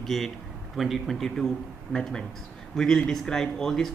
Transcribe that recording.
GATE 2022 Mathematics. We will describe all these.